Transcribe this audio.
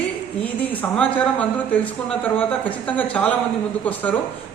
ఇది సమాచారం అందరూ తెలుసుకున్న తర్వాత ఖచ్చితంగా చాలా మంది ముందుకు వస్తారు.